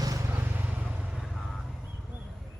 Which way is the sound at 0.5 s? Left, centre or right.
Right.